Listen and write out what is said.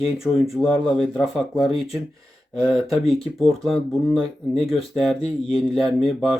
Genç oyuncularla ve draft hakları için. Tabii ki Portland bununla ne gösterdi? Yenilenmeye.